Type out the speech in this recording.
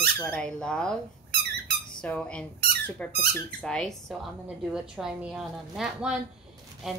Is what I love. So, and super petite size. So I'm gonna do a try me on that one. And